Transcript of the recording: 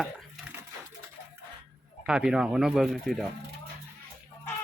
พาพี่น้องคนมาเบิ่งซื่อดอก